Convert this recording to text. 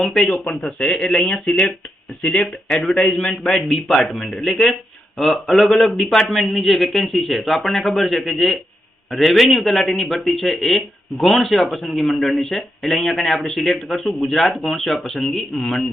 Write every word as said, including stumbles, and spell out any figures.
Home page open થશે એટલે અહીંયા select select advertisement by department, એટલે કે અલગ અલગ ડિપાર્ટમેન્ટની જે વેકેન્સી છે. તો આપણને ખબર છે કે જે રેવન્યુ તલાટીની ભરતી છે એ ગૌણ સેવા પસંદગી મંડળની છે, એટલે અહીંયા કને આપણે સિલેક્ટ કરશું ગુજરાત ગૌણ સેવા પસંદગી મંડળ.